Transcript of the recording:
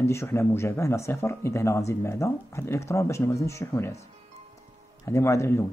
عندي شحنة موجبة هنا صفر، إذا هنا غنزيد ماذا؟ واحد الإلكترون باش نوازن الشحنات. هذه المعادلة الأولى.